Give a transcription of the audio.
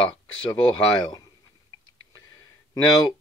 Of Ohio. Now,